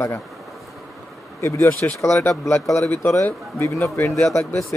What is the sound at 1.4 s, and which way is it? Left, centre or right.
Speech, left.